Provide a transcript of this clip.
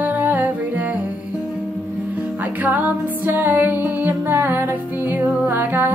Every day I come and stay, and then I feel like I